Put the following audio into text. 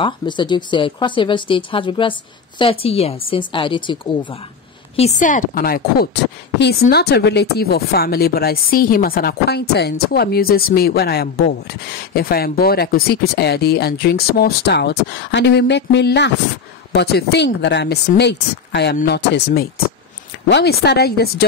Mr. Duke said Cross River State has regressed 30 years since Ayade took over. He said, and I quote, "He is not a relative or family, but I see him as an acquaintance who amuses me when I am bored. If I am bored, I could sit with Ayade and drink small stout, and he will make me laugh. But to think that I am his mate, I am not his mate. When we started this